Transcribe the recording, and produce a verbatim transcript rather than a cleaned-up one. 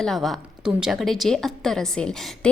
लावा. तुमच्याकडे जे अत्तर असेल ते.